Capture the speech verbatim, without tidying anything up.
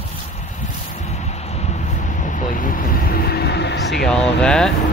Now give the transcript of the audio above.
Hopefully you can see all of that.